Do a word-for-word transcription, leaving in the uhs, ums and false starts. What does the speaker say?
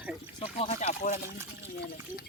สมพอเขาจะเอาโพแล้วมันมีแน่เลย